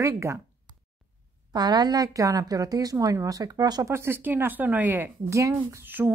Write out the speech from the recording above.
Ρήγα. Παράλληλα και ο αναπληρωτής μόνιμος εκπρόσωπος της Κίνας στον ΟΗΕ, Γκενγκ.